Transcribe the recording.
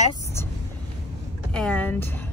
And